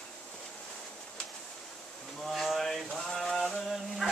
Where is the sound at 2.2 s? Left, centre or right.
Centre.